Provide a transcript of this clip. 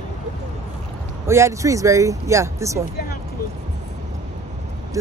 Oh yeah, the tree is very, yeah, this one.